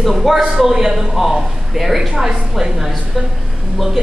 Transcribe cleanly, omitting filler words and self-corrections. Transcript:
The worst bully of them all. Barry tries to play nice with him. Look at